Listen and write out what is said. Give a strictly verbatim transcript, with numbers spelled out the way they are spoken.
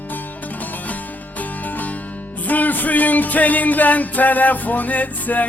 Zülfüyün telinden telefon etsen.